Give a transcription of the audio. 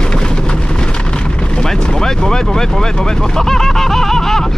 Moment, Moment, Moment, Moment, Moment, Moment.